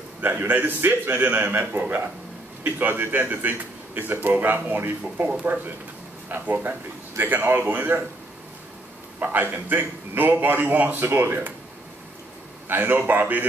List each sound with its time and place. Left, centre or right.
0.4 s a man's voice: right
1.1 s a man's voice: right
6.2 s a man's voice: right
9.2 s a man's voice: right
12.6 s a man's voice: right